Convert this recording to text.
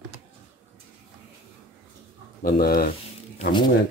Mình ẩm.